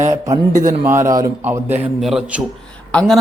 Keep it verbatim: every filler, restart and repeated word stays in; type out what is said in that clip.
പണ്ഡിതന്മാരാലും അദ്ദേഹം നിറച്ചു. അങ്ങനെ.